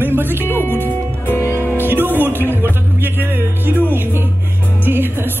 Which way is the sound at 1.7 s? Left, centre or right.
Right.